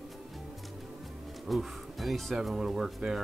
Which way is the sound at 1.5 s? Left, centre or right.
Centre.